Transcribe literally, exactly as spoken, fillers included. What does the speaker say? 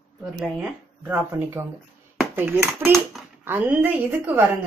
ஒரு லைனை ட்ரா பண்ணிக்கோங்க. இப்போ எப்படி அந்த இதுக்கு வரங்க.